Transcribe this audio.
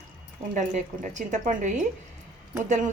ఉండలు లేకుండా చింతపండు ముద్దలు.